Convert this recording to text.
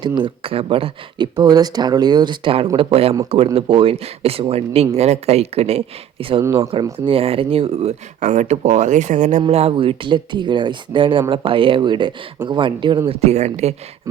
നിൽക്കാം. ഇവിടെ ഇപ്പോൾ ഓരോ സ്റ്റാറുകൾ, ഈ ഒരു സ്റ്റാറും കൂടെ പോയാൽ നമുക്ക് ഇവിടുന്ന് പോയി. പക്ഷെ വണ്ടി ഇങ്ങനെയൊക്കെ അയക്കണേ. ഗൈസ്, ഒന്ന് നോക്കണം, നമുക്ക് നേരെ ഇനി അങ്ങോട്ട് പോവാം ഗൈസ്. അങ്ങനെ നമ്മൾ ആ വീട്ടിലെത്തിക്കണം ഗൈസ്. ഇതാണ് നമ്മളെ പഴയ വീട്. നമുക്ക് വണ്ടി ഇവിടെ നിർത്തിക്കാണ്ട്.